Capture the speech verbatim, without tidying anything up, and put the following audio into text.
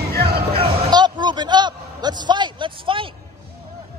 Up, Ruben, up. Let's fight. Let's fight.